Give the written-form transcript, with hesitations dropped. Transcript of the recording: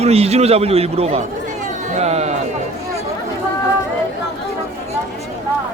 이진호 잡으려고 일부러 막. 하나, 둘.